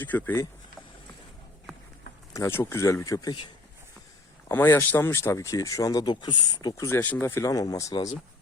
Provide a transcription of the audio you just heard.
Köpeği. Ya çok güzel bir köpek. Ama yaşlanmış tabii ki. Şu anda 9 yaşında falan olması lazım.